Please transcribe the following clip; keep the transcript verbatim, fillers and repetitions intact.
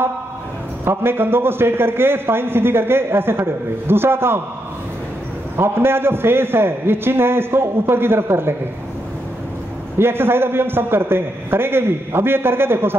आप अपने कंधों को स्ट्रेट करके, स्पाइन सीधी करके ऐसे खड़े होंगे। दूसरा काम, अपने जो फेस है, ये चिन्ह है, इसको ऊपर की तरफ कर लेंगे। ये एक्सरसाइज अभी हम सब करते हैं, करेंगे भी, अभी ये करके देखो।